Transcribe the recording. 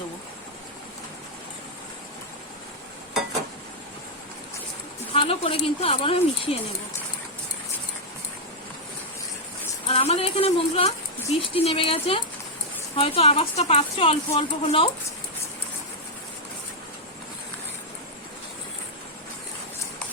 দেবো। ভালো করে কিন্তু আবার আমি মিশিয়ে নেব। আর আমাদের এখানে বন্ধুরা বৃষ্টি নেমে গেছে, হয়তো আওয়াজটা পাচ্ছে অল্প অল্প হলেও।